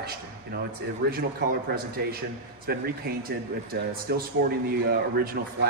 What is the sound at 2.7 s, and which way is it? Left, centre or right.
Speech, right.